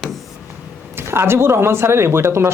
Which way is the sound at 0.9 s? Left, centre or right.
Right.